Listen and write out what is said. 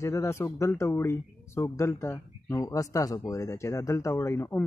چې دا څوک دلته وړي، څوک دلته، نو هغه ستاسو پورې ده چې دا دلته وړئ نو هم.